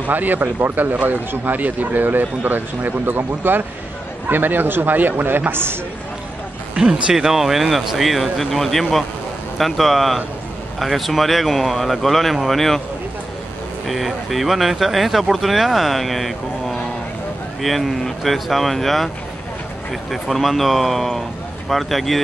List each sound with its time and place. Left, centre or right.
0.0 s a man's voice: right
6.7 s speech: centre
13.8 s speech: centre